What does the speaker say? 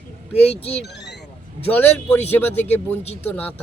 পিএইচইর জলের পরিষেবা থেকে বঞ্চিত না।